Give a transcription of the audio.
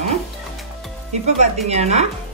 இப்போ பார்த்தீங்கன்னா